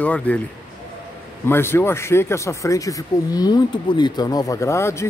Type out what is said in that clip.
Dele. Mas eu achei que essa frente ficou muito bonita, a nova grade.